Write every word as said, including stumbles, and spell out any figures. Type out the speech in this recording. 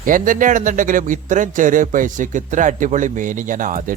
എന്തന്നെയാണെന്നുണ്ടെങ്കിലും ഇത്രയും ചെറിയ പൈസക്ക് ഇത്ര അടിപൊളി മീൻ ഞാൻ ആദ്യം.